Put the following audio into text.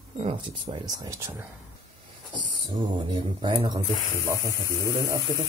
Ja, auf die zwei, das reicht schon. So, nebenbei noch ein bisschen Wasser für die Nudeln aufgesetzt.